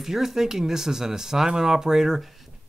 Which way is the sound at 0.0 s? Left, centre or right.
Centre.